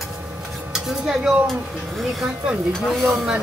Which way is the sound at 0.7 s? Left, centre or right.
Centre.